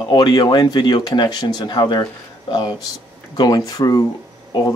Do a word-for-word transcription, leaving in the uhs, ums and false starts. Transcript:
Audio and video connections and how they're uh, going through all.